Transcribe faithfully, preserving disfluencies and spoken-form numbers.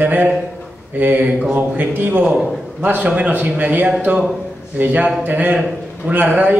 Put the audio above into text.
Tener eh, como objetivo más o menos inmediato eh, ya tener una radio.